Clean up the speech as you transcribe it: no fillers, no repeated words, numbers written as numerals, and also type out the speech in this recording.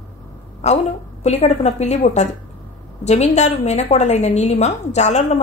అవును, పులి కడుపున పిల్లి పుట్టదు. జమీందారు మేనకోడలైన నీలిమ జాలర్ల.